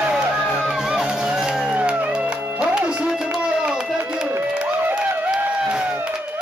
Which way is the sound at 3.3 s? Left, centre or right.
Centre.